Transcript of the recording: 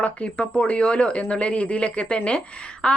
ഇപ്പൊ പൊളിയോലോ എന്നുള്ള രീതിയിലൊക്കെ തന്നെ.